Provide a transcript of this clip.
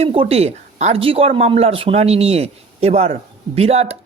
কোর্টে আরজিকর মামলার শুনানি নিয়ে এবার বিরাট